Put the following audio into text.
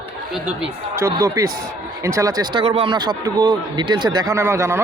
14 piece. 14 piece. ইনশাল্লাহ চেষ্টা করবো আমরা সবটুকু ডিটেলসে দেখানো এবং জানানো।